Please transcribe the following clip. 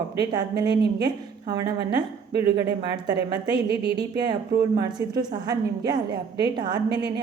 Update ಆದಮೇಲೆ ನಿಮಗೆ ಹಣವನ್ನು ಬಿಡುಗಡೆ ಮಾಡ್ತಾರೆ. ಮತ್ತು ಇಲ್ಲಿ DDPI approval ಮಾಡಿಸಿದ್ರು ಸಹ ನಿಮಗೆ ಅಲ್ಲಿ ಅಪ್ಡೇಟ್ ಆದಮೇಲೆ.